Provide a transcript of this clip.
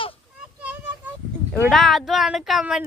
ഇവിടെ അതുമാണ് കമന്റ്.